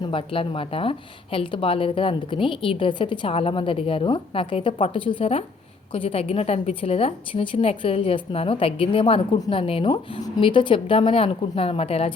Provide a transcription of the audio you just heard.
బట్టలు అనమాట. హెల్త్ బాగాలేదు కదా అందుకని ఈ డ్రెస్ అయితే చాలామంది అడిగారు. నాకైతే పొట్ట చూసారా కొంచెం తగ్గినట్టు అనిపించలేదా? చిన్న చిన్న ఎక్సర్సైజ్ చేస్తున్నాను, తగ్గిందేమో అనుకుంటున్నాను నేను. మీతో చెప్దామని అనుకుంటున్నాను అనమాట ఎలా.